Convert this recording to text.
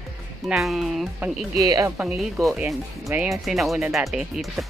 Ng pangligo, yan. Diba yung sinauna dati dito sa